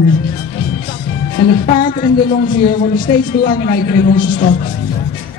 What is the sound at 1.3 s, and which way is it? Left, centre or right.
Speech, left.